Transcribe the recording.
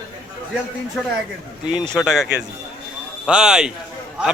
GL 300 টাকা KG. 300 টাকা KG. ভাই।